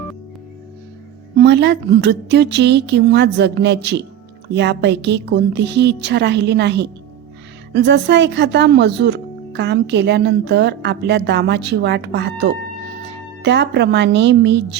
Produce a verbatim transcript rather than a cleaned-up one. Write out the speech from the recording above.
मला मृत्यूची किंवा जगण्याची यापैकी कोणतीही इच्छा राहिली नाही. जसा एखादा मजूर काम केल्यानंतर आपल्या दामाची वाट पाहतो, त्याप्रमाणे मी.